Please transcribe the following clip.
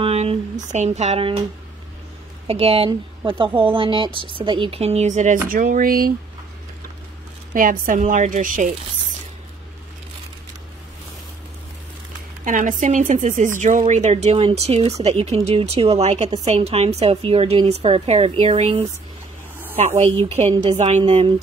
On same pattern again with a hole in it so that you can use it as jewelry. We have some larger shapes. And I'm assuming since this is jewelry, they're doing two so that you can do two alike at the same time. So if you are doing these for a pair of earrings, that way you can design them.